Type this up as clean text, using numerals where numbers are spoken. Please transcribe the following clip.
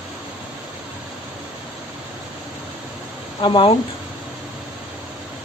Amount.